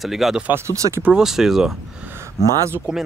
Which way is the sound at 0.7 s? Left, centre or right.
Right.